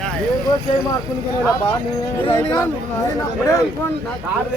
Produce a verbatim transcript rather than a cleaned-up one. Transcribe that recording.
నేను కూడా చేయి మార్చుకుని. నేను అప్పుడే అనుకోండి.